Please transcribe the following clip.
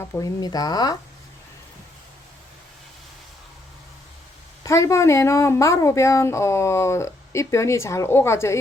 보입니다. 8번에는 마루변 잎변이 잘 오가져.